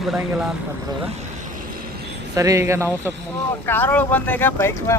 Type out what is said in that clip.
ಬಿಡಂಗಿಲ್ಲ ಅಂತಂದ್ರು ಅವ್ರು. ಸರಿ, ಈಗ ನಾವು ಸ್ವಲ್ಪ ಕಾರ್ ಒಳಗೆ ಬಂದ ಈಗ ಬೈಕ್.